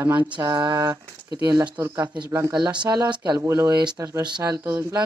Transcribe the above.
La mancha que tienen las torcaz es blanca en las alas, que al vuelo es transversal todo en blanco.